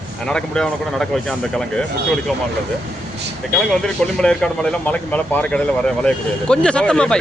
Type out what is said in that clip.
நடக்க முடியாதவங்க கூட நடக்க வைக்கும் அந்த கிழங்கு. முட்டு வலிக்கு ரொம்ப நல்லது. இந்த கிழங்கு வந்து கொல்லிமலை, ஏற்காடு மலையில மலைக்கு மேலே பாறை கடையில் விளையக்கூடியது. கொஞ்சம் சத்தமா பாய்.